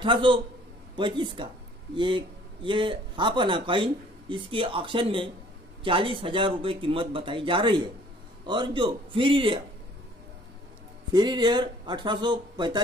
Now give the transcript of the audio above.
1835 का ये हाफ आना कॉइन, इसकी ऑक्शन में 40,000 रुपये कीमत बताई जा रही है। और जो फेरी रेयर 1845।